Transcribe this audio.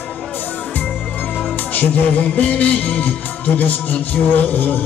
She gave a meaning to this empty world.